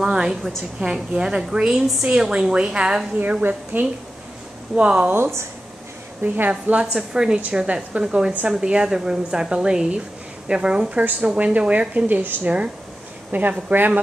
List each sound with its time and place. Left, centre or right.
0.0 s a woman's voice: centre
3.2 s a woman's voice: right
4.7 s a woman's voice: right
6.2 s a woman's voice: right
6.5 s a woman's voice: centre
12.1 s a woman's voice: right